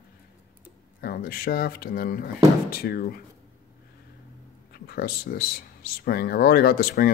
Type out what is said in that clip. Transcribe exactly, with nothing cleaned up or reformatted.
Out of the shaft, and then I have to compress this spring. I've already got the spring.